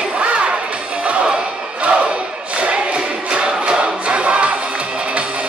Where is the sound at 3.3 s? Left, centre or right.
Right.